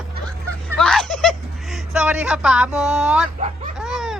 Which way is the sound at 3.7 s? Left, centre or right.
Centre.